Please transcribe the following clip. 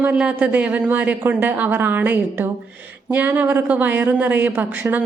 അല്ലാത്ത ദേവന്മാരെ കൊണ്ട് അവർ ആണയിട്ടു. ഞാൻ അവർക്ക് വയറു നിറയെ ഭക്ഷണം.